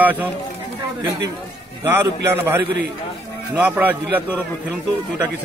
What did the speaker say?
ଅଛନ୍, କେମିତି ଗାଁରୁ ପିଲାମାନେ ବାହାରି କରି ନୂଆପଡ଼ା ଜିଲ୍ଲା ତରଫରୁ ଖେଳନ୍ତୁ, ଯୋଉଟାକି।